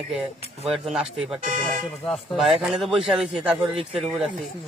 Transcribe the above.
বইয়ের জন্য আসতেই পারতেছে না, বা এখানে তো বৈশা রয়েছে, তারপরে রিক্সের উপর আছি।